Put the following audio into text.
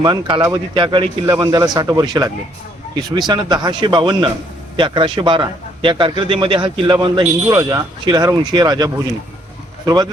निर्माण कालावधी त्या काळी किल्ला बांधायला 60 वर्ष लागले. इसवी सन 1052 ते 1112 या कारकिर्दीमध्ये हा किल्ला बांधला हिंदू राजा शिलाहारवंशीय राजा भोजने. सुरुवातीला.